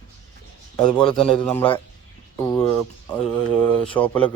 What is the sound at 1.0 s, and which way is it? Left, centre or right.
Speech, centre.